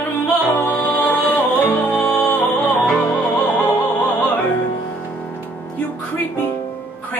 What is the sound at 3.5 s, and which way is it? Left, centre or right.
Opera, left.